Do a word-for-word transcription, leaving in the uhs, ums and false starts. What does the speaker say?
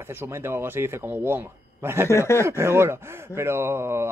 Su mente o algo así, dice como Wong, ¿vale? Pero, pero bueno, pero.